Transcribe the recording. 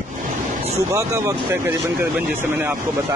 सुबह का वक्त है करीबन करीबन, जैसे मैंने आपको बताया।